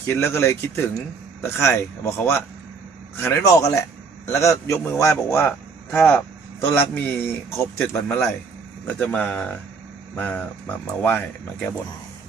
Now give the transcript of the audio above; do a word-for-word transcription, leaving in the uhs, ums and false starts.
คิดแล้วก็เลยคิดถึงตะไคร่บอกเขาว่า หันไปบอกกันแหละ แล้วก็ยกมือไหว้บอกว่า ถ้าต้นรักมีครบเจ็ดวันเมื่อไหร่ก็จะมา มามามาไหว้มาแก้บน